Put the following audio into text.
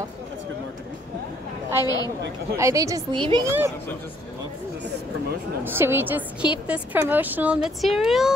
That's good marketing. I mean, are they just leaving it? Someone just loves this promotional material. Should we just keep this promotional material?